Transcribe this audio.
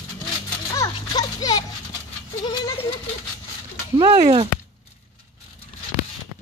Oh, that's it. Look, look, look. Maya.